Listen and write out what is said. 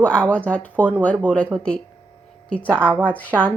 आवाजात फोनवर बोलत होती. तिचा आवाज शांत.